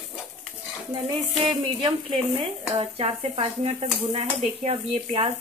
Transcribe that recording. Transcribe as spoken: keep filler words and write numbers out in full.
मैंने इसे medium flame में चार से पाँच मिनट तक भुना है। देखिए अब ये प्याज।